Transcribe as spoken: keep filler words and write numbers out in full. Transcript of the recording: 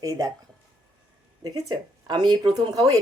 এই দেখো, দেখেছো? আমি এই প্রথম খাবো।